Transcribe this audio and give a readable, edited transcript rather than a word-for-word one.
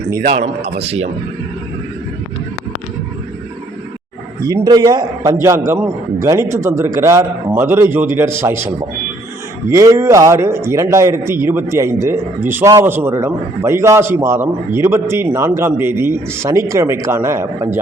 நிதானம் அவசியம். இன்றைய பஞ்சாங்கம் கணித்து தந்திருக்கிறார் மதுரை ஜோதிடர் சாய் செல்வம். 7/6/2025 விஸ்வாவசு வருடம் வைகாசி மாதம் 24ஆம் தேதி சனிக்கிழமைக்கான பஞ்சாங்கம்.